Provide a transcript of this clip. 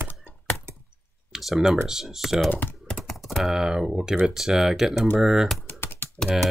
some numbers. So we'll give it get number.